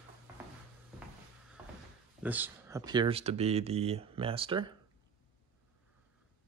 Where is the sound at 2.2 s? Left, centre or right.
Centre.